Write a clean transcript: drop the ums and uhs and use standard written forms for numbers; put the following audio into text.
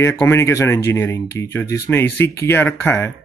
है communication engineering की, जो जिसने इसी किया रखा है।